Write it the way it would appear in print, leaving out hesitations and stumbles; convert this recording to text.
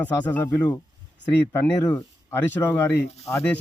శాసనసభ్యులు శ్రీ తన్నీరు హరీష్ రావు గారి ఆదేశ.